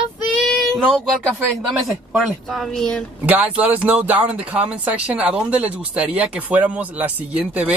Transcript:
Café. No, ¿cuál café? Dame ese, órale. Está bien. Guys, let us know down in the comment section a dónde les gustaría que fuéramos la siguiente vez.